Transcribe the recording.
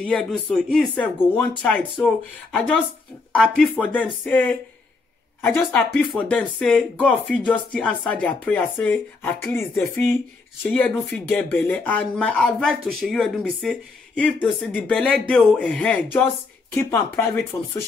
Edun, so he himself go one child. So I just happy for them, say God fit just still answer their prayer, say at least they feel Seyi Edun fit get belle. And my advice to Seyi Edun be say, if they say the belle dey o, just keep am private from social.